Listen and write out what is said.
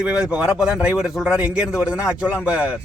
இப்போ வரப்போ தான் டிரைவர் சொல்றாரு எங்கேருந்து வருதுன்னா, ஆக்சுவலாக நம்ம